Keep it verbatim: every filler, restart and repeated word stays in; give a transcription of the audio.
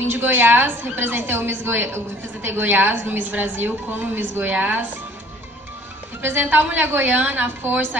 Vim de Goiás, representei, o Miss Goi... representei Goiás no Miss Brasil como Miss Goiás. Representar a mulher goiana, a força,